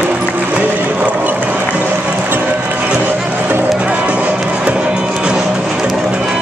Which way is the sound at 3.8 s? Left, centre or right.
Right.